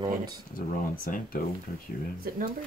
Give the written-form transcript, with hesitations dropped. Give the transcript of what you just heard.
There's a Ron Santo turkey rib. Is it numbered?